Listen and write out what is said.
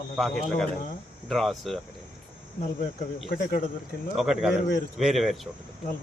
పాకెట్లు కదండి, డ్రాస్ అక్కడ. 41 ఒకటే కాడ దొరికిందా? ఒకటి కాదు, వేరే వేరే చోట.